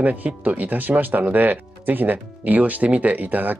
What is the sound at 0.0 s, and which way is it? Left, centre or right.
Speech, right.